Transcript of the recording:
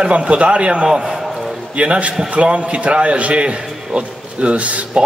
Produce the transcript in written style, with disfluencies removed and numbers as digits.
Vam podarjamo, je naš poklon, ki traja že od.